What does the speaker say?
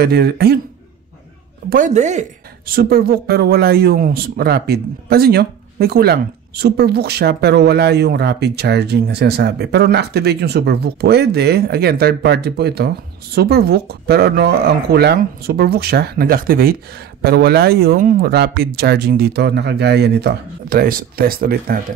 Pwede, ayun. Pwede. SuperVOOC pero wala yung rapid. Pansin nyo, may kulang. SuperVOOC siya pero wala yung rapid charging na sinasabi. Pero na-activate yung SuperVOOC. Pwede. Again, third party po ito. SuperVOOC. Pero ano ang kulang? SuperVOOC siya, nag-activate. Pero wala yung rapid charging dito na kagaya nito. Try, test ulit natin.